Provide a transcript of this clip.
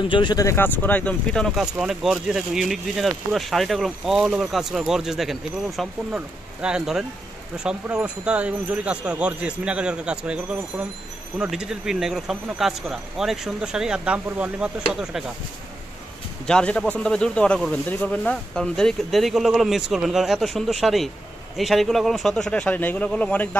জরি সুতাতে কাজ করা, একদম পিটানো কাজ করা, অনেক গর্জিয়াস, একদম ইউনিক ডিজাইনের পুরো শাড়িটাগুলো অল ওভার কাজ করা গর্জিয়াস। দেখেন এগুলো সম্পূর্ণ রাখেন, ধরেন সম্পূর্ণ কোনো সুতা এবং জরি কাজ করা গর্জিয়াস, মিনাকারি ওয়ার্কের কাজ করা। এগুলো কোনো ডিজিটাল প্রিন্ট না, এগুলো সম্পূর্ণ কাজ করা, অনেক সুন্দর শাড়ি। আর দাম পড়বে অনলি মাত্র 1700 টাকা। যার যেটা পছন্দ হবে দ্রুত অর্ডার করবেন, দেরি করবেন না, কারণ দেরি করলে ওগুলো মিস করবেন। কারণ এত সুন্দর শাড়ি, এই শাড়িগুলো কোনো 1700 টাকা শাড়ি না, এগুলো অনেক দাম।